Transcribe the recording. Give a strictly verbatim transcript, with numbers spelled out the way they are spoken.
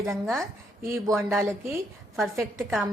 విధంగా ఈ బోండాలకి perfect combination.